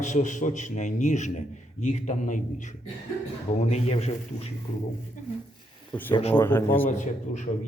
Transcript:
М'ясо сочне, ніжне, їх там найбільше, бо вони є вже в туші кругом. По всьому Якщо попала організму. ця туша в